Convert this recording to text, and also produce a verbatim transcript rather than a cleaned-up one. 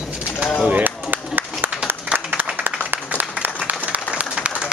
Muy bien.